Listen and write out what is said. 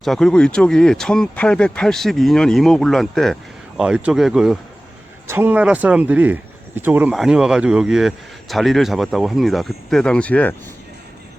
자, 그리고 이쪽이 1882년 임오군란 때 이쪽에 그 청나라 사람들이 이쪽으로 많이 와가지고 여기에 자리를 잡았다고 합니다. 그때 당시에.